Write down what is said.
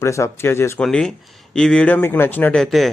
ఇప్పుడే సబ్స్క్రైబ్ చేసుకోండి. ఈ వీడియో మీకు నచ్చినట్టయితే.